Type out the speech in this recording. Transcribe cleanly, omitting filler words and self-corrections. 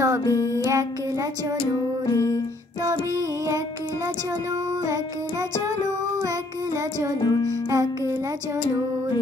তবে একলা চলো রে, তবে একলা চলো, একলা চলো, একলা চলো, একলা চলো।